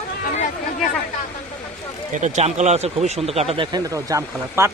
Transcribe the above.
এটা জাম কালার আছে, খুবই সুন্দর কালারটা দেখেন, এটা জাম কালার। পাট।